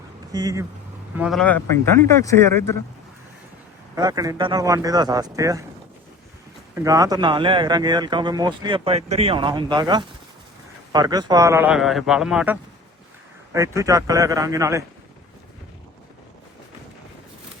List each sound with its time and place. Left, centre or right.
0.3 s speech: centre
1.1 s speech: centre
3.9 s speech: centre
6.8 s a man's voice: centre